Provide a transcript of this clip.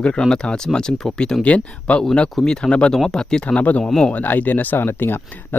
20-rangna tangachim an·ching profit ong·gen, ba una komi tangnaba donga, bate tangnaba donga mo, idea-nasa aganatenga.